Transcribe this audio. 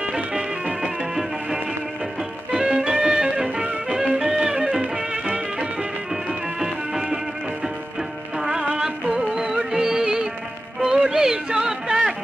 Πουλί, πουλήσω τα.